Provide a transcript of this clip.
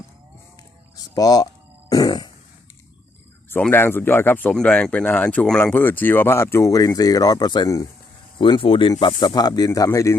สปอ สมแดงสุดยอดครับ สมแดงเป็นอาหารชูกำลังพืชชีวภาพจูกรินทรีย์100%ฟื้นฟูดินปรับสภาพดินทำให้ดิน